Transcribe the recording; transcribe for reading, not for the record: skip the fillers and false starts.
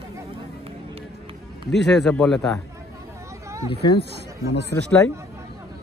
दिइसकेको छ बल यता डिफेन्स मनोज श्रेष्ठलाई।